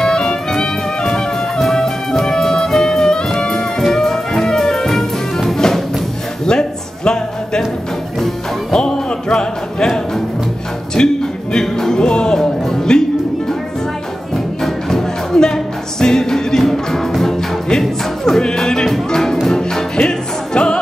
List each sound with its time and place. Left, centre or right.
0.0 s music: centre
8.7 s music: centre
11.0 s music: centre
14.3 s music: centre